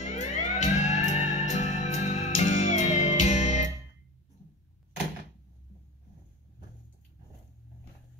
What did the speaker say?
(no speech)